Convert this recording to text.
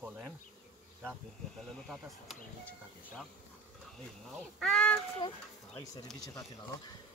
Polen. Da, pe pepele lui tata, asta se ridice tati așa. Aici, now. Hai, se ridice tati la loc.